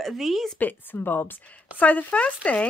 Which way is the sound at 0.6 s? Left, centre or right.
Left.